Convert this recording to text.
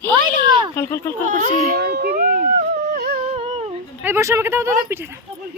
Call call call call করছে। এই বসে, আমাকে দাও দাও দাও, পিঠে দাও।